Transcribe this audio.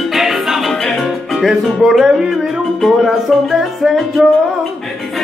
Esa mujer que supo revivir un corazón deshecho.